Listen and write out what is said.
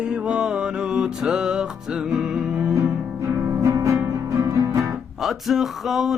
Eywan û textim. Hati.